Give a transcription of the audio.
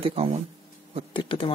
Common, প্রত্যেকটাতে।